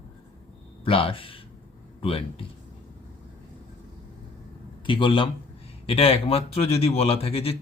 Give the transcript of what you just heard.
plus 20। কি করলাম? এটা একমাত্র যদি বলা থাকে যে।